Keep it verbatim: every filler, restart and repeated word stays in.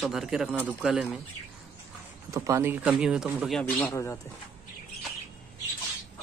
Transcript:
तो भर के रखना धूपकाले में, तो पानी की कमी हुई तो मुर्गियाँ बीमार हो जाते हैं।